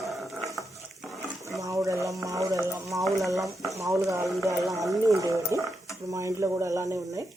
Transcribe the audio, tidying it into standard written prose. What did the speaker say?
మామిడి అల్లం, మామూలు అల్లం, మామూలుగా ఉండే అల్లం అన్నీ ఉండేవండి. ఇప్పుడు మా ఇంట్లో కూడా అలానే ఉన్నాయి.